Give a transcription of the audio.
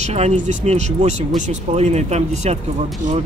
Они здесь меньше, 8, 8,5, там десятка в